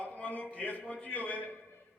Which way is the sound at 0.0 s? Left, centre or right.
Left.